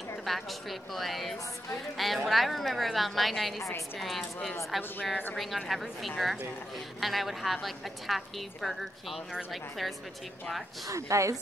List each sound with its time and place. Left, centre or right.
0.2 s a woman's voice: centre
4.7 s a woman's voice: centre
10.9 s a woman's voice: right